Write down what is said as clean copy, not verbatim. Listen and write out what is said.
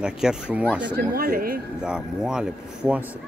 Dar chiar frumoasă. Dar ce moale e. Da, moale, pufoasă.